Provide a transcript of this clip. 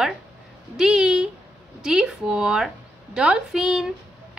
D. D for dolphin.